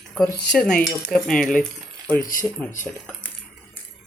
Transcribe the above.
കുറച്ച് നെയ്യൊക്കെ മേളിൽ ഒഴിച്ച് മൊരിച്ചെടുക്കാം.